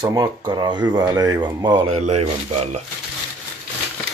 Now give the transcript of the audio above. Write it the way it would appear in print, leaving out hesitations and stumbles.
Makkaraa hyvää leivän, maaleen leivän päällä.